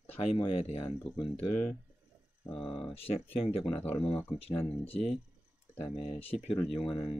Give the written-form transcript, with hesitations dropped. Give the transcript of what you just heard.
타이머에 대한 부분들, 수행되고 나서 얼마만큼 지났는지, 그 다음에 CPU를 이용하는.